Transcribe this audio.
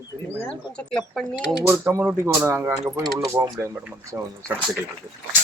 கொஞ்சம் கிளப் பண்ணி. ஒவ்வொரு கம்யூனிட்டிக்கு ஒரு அங்கே போய் உள்ளே போக முடியாது மேடம். அந்த சட்டச்சிக்கல் இருக்குது.